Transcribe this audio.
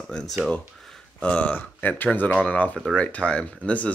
And so it turns it on and off at the right time. And this is